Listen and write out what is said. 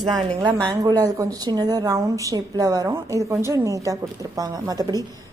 தான் இல்லைங்களா? மேங்கோவில் அது கொஞ்சம் சின்னதாக ரவுண்ட் ஷேப்பில் வரும். இது கொஞ்சம் நீட்டாக கொடுத்துருப்பாங்க. மற்றபடி.